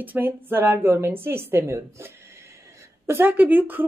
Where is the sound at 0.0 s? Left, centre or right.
Right.